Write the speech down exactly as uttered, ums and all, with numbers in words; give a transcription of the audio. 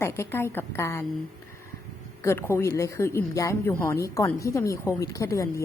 แต่ใกล้ๆกับการ เกิดโควิดเลยคืออิ่มย้ายมาอยู่หอนี้ก่อนที่จะมีโควิดแค่เดือนเดียว